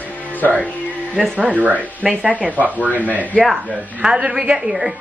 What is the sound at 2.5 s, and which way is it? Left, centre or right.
Speech, right.